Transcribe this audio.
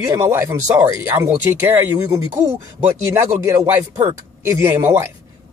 You ain't my wife. I'm sorry. I'm going to take care of you. We're going to be cool, but you're not going to get a wife perk if you ain't my wife.